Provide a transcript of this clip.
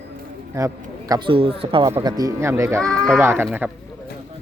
นะครับกลับสู่สภาวะปกติยามใดก็ค่อยว่ากันนะครับ